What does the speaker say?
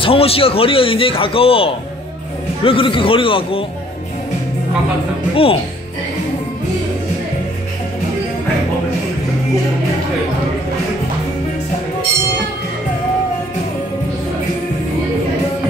성호 씨가 거리가 굉장히 가까워. 왜 그렇게 거리가 가까워? 가깝다고요? 어.